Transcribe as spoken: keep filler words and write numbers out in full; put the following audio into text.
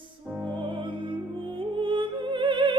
Son.